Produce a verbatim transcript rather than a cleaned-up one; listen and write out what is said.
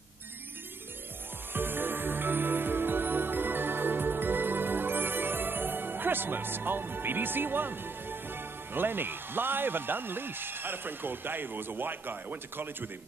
Christmas on B B C One. Lenny, live and unleashed. I had a friend called Dave who was a white guy. I went to college with him.